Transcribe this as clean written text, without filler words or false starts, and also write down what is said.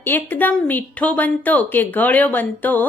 એકદમ મીઠો બનતો કે ગળ્યો બનતો.